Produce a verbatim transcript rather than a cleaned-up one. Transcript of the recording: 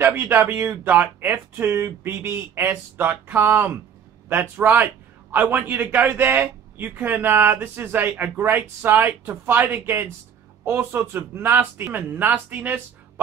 w w dot f two b b s dot com. That's right. I want you to go there. You can, uh, this is a, a great site to fight against all sorts of nasty and nastiness.